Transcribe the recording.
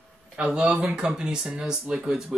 I love when companies send us liquids